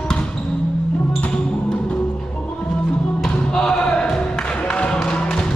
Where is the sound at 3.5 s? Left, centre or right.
Centre.